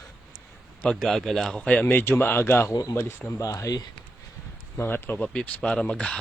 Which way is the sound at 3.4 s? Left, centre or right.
Left.